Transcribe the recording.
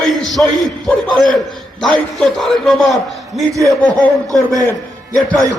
এই শহীদ পরিবারের দায়িত্ব তারেক রহমান নিজে বহন করবেন, এটাই।